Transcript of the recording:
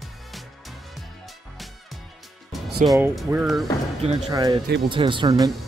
So we're gonna try a table tennis tournament.